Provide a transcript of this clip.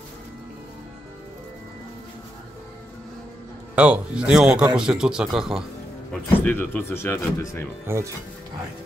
Evo, snimamo kako se tuca kahva. Hoćeš ti da tucaš, ja da te snimam? Evo ti. Ajde.